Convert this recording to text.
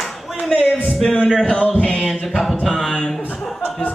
We may have spooned or held hands a couple times. Just